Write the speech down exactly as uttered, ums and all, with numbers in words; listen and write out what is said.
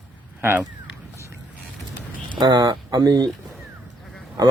হ্যাঁ। আমি।